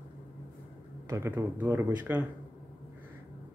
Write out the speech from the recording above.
Так, это вот два рыбачка.